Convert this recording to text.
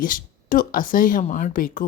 ಎಷ್ಟು ಅಸಹ್ಯ ಮಾಡಬೇಕು.